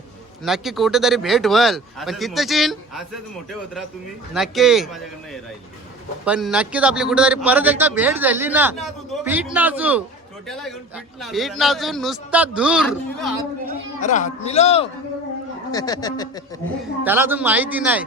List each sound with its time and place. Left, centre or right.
0.4 s a man's voice: centre
4.4 s a man's voice: centre
14.0 s a man's voice: left
17.0 s a man's voice: centre